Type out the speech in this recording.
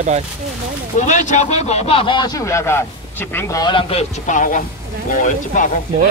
拜拜。有买超过500块的手举起来，一瓶5个人过100块，五个100块。无。